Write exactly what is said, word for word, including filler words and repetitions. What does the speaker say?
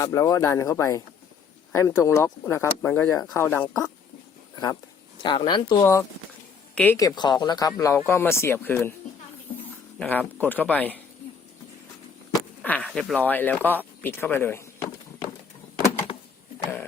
ครับแล้วก็ดันเข้าไป ให้มันตรงล็อกนะครับ มันก็จะเข้าดังก๊อก นะครับ จากนั้นตัว เก๊เก็บของนะครับ เราก็มาเสียบคืน นะครับ กดเข้าไป อ่ะเรียบร้อยแล้วก็ปิดเข้าไปเลย